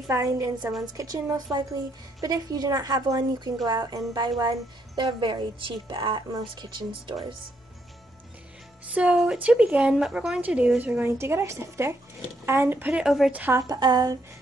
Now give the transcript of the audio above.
Find in someone's kitchen most likely, but if you do not have one, you can go out and buy one. They're very cheap at most kitchen stores. So to begin, what we're going to do is we're going to get our sifter and put it over top of